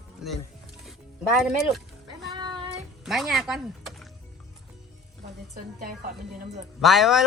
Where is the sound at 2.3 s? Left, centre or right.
Centre.